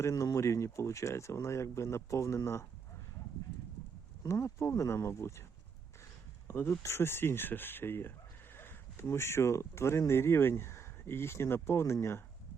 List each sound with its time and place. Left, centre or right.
0.0 s speech: left
4.2 s speech: left
6.5 s speech: left